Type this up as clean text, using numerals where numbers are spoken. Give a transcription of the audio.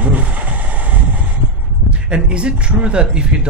Move. And is it true that if you